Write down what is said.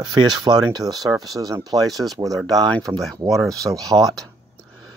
Fish floating to the surfaces in places where they're dying from the water is so hot.